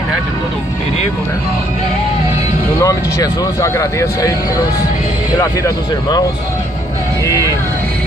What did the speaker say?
Né, de todo o perigo, né? No nome de Jesus, eu agradeço aí pela vida dos irmãos e